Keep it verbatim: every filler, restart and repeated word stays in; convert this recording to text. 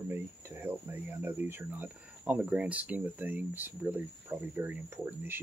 For me to help me. I know these are not, on the grand scheme of things, really probably very important issues.